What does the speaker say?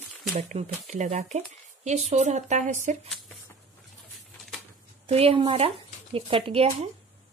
Button पट्टी लगा के, ये शो रहता है सिर्फ। तो ये हमारा ये कट गया है।